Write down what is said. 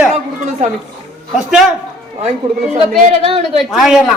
கொடுக்கணும் சாமி. ஃபர்ஸ்ட் வாங்கி கொடுக்கணும் சாமி. உங்க பேரை தான் உனக்கு வச்சு. வாங்கிடலாம்.